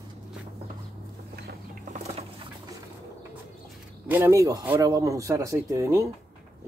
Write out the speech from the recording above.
Bien amigos, ahora vamos a usar aceite de neem.